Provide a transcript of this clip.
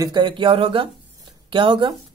इसका एक और होगा, क्या होगा?